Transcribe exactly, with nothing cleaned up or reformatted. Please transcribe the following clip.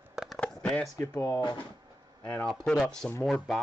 Basketball, and I'll put up some more boxes.